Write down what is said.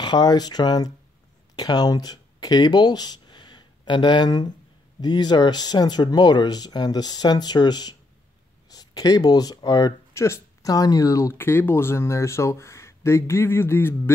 High strand count cables, and then these are sensored motors, and the sensors cables are just tiny little cables in there, so they give you these